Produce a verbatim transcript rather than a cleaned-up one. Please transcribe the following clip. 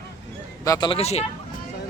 दाताला कशी आहे?